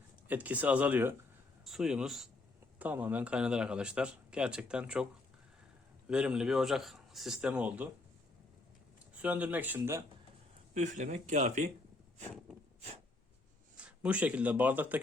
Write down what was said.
Etkisi azalıyor. Suyumuz tamamen kaynadı arkadaşlar. Gerçekten çok verimli bir ocak sistemi oldu. Söndürmek için de üflemek kafi. Bu şekilde bardaktaki